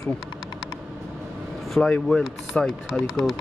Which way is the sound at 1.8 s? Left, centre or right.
Centre.